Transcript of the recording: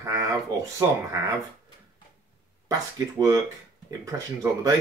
Have, or some have, basketwork impressions on the base.